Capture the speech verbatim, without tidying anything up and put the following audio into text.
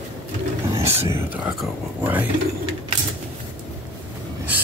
Let me see, do I go with white? Let me see.